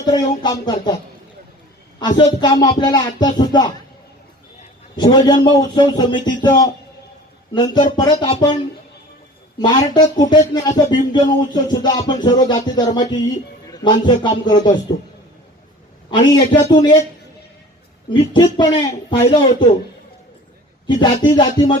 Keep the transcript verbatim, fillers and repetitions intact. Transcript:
येऊन काम करतात. असंच काम आपल्याला आता सुद्धा शिवजन्म उत्सव समितीचं नंतर परत आपण महाराष्ट्रात कुठेच नाही असं भीमजन्म उत्सव सुद्धा आपण सर्व जाती धर्माची माणसं काम करत असतो. आणि याच्यातून एक निश्चितपणे फायदा होतो की जाती जातीमध्ये.